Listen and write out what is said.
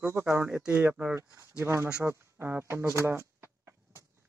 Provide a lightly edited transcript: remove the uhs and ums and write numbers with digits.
করব, কারণ এতে আপনার জীবাণুনাশক পণ্যগুলো।